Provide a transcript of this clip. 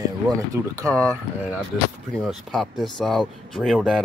And running through the car, and I just pretty much popped this out, drilled that